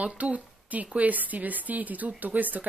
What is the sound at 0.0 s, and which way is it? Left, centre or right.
A woman's voice, right.